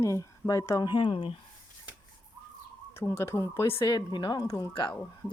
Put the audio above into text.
นี่ใบตองแห้งนี่ ถุงกระทุงโป้ยเส้นพี่น้องถุงเก่า